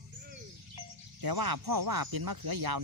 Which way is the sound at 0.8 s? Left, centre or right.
Right.